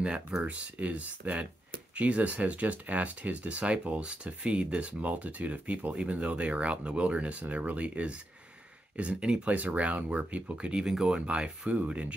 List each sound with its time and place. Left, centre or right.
0.0 s speech: centre
0.4 s speech: right